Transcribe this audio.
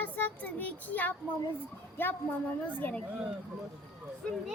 Yasak tabii ki yapmamamız gerekiyor. Şimdi.